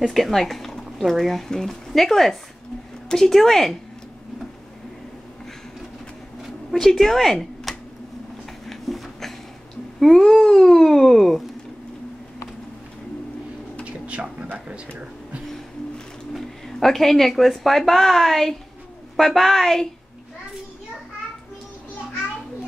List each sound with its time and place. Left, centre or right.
0.1 s speech: centre
6.4 s speech: centre
7.7 s a sound: centre
9.9 s speech: centre
13.8 s a sound: right
16.3 s speech: centre